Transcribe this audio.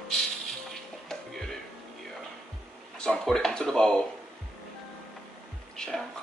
Forget it. Yeah. So I'm put it into the bowl. Child,